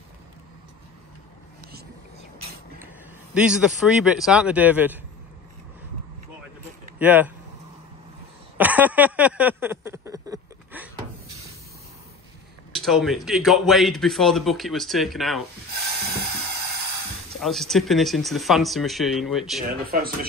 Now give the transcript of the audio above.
These are the free bits, aren't they, David? What, in the bucket? Yeah. Just told me it got weighed before the bucket was taken out. So I was just tipping this into the fancy machine, which... Yeah, the fancy machine.